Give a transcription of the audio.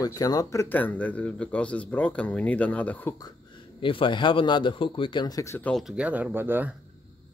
We cannot pretend that it's because it's broken, we need another hook. If I have another hook, we can fix it all together, but.